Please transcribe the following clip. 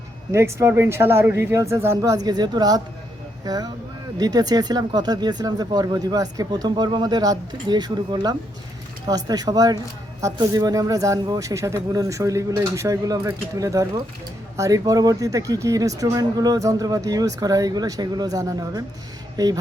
Next পর্বে ইনশাল্লাহ আরও ডিটেলসে জানবো। আজকে যেহেতু রাত দিতে চেয়েছিলাম, কথা দিয়েছিলাম যে পর্ব দিব, আজকে প্রথম পর্ব আমাদের রাত দিয়ে শুরু করলাম। তো আজকে সবার আত্মজীবনে আমরা জানবো, সেই সাথে বুনন শৈলীগুলো, এই বিষয়গুলো আমরা একটু তুলে ধরবো। আর এর পরবর্তীতে কী কী ইনস্ট্রুমেন্টগুলো, যন্ত্রপাতি ইউজ করা হয় এগুলো, সেগুলো জানানো হবে। এই।